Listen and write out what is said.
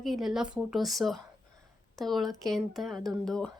ಇಲ್ಲೆಲ್ಲ ಫೋಟೋಸು ತಗೊಳ್ಳೋಕ್ಕೆ ಅಂತ ಅದೊಂದು.